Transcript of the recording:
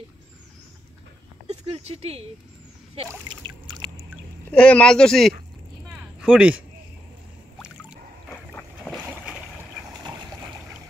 School ছুটি। এ মাছ ধরছি ফুড়ি।